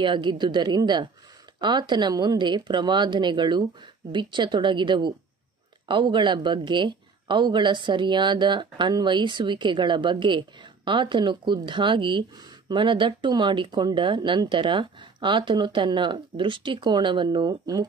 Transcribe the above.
ಯಾಗಿದ್ದುದರಿಂದ ಆತನ ಮುಂದೆ ಪ್ರವಾದನೆಗಳು ಬಿಚ್ಚತೊಡಗಿದವು. ಅವುಗಳ ಬಗ್ಗೆ, ಅವುಗಳ ಸರಿಯಾದ ಅನ್ವಯಿಸುವಿಕೆಗಳ ಬಗ್ಗೆ ಆತನು ಖುದ್ದಾಗಿ ಮನದಟ್ಟು ಮಾಡಿಕೊಂಡ ನಂತರ ಆತನು ತನ್ನ ದೃಷ್ಟಿಕೋನವನ್ನು.